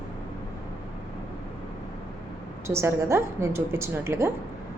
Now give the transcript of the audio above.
చూసారు కదా నేను చూపించినట్లుగా.